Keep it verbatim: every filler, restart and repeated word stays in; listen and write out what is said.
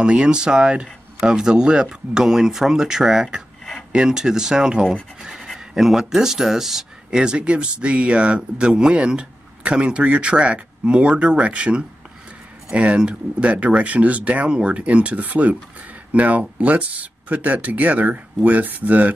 On the inside of the lip going from the track into the soundhole. And what this does is it gives the, uh, the wind coming through your track more direction, and that direction is downward into the flute. Now let's put that together with the